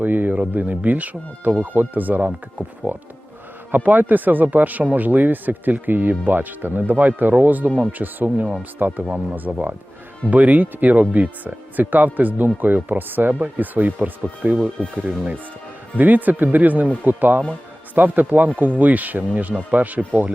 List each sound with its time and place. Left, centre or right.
0.0 s speech: right
16.0 s speech: right